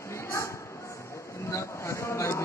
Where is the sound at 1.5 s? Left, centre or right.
Left.